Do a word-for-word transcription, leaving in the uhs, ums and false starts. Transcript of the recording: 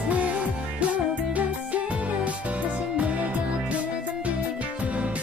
새 곡을 더 쓰면 다시 내 곁에 잠들겠죠.